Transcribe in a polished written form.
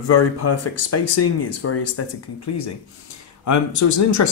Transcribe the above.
Very perfect spacing, it's very aesthetically pleasing. So it's an interesting